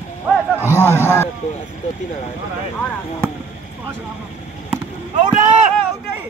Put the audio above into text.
ہائے ہائے۔